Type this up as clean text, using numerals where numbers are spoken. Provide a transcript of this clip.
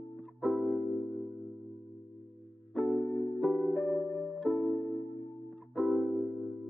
(no speech)